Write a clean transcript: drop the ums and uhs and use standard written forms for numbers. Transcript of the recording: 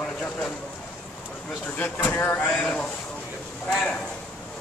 Want to jump in with Mr. Ditka here, and then we'll.